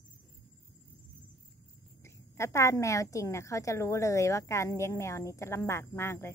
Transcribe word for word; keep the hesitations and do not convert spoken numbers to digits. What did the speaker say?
ถ้าทาสแมวจริงนะเขาจะรู้เลยว่าการเลี้ยงแมวนี้จะลำบากมากเลย